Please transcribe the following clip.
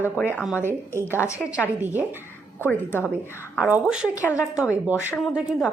করে আমাদের এই গাছের চারিদিকে করে দিতে হবে। আর অবশ্যই খেয়াল রাখতে হবে বর্ষার মধ্যে কিন্তু।